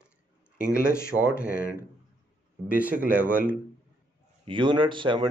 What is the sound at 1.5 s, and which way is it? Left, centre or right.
Speech, left.